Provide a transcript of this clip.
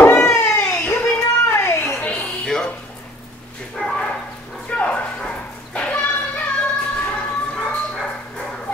Hey, you be nice. Yep. Go.